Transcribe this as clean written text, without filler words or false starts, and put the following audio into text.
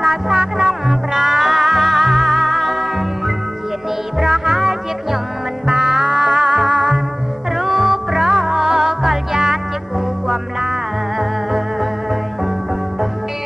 ឡើយផ្សារក្នុងប្រាជាតិនេះប្រហែលជាខ្ញុំមិនបានរូបប្រកល្យានជាគូគំឡើយ។